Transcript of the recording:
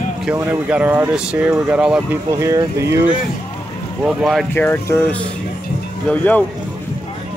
Killing it. We got our artists here. We got all our people here. The youth, worldwide characters. Yo, yo.